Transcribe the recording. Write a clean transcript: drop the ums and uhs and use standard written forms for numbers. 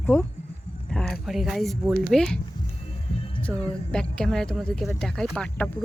তারপরে গাইস বলবে। তো ব্যাক ক্যামেরায় তোমাদেরকে এবার দেখাই পাটটা পুরো।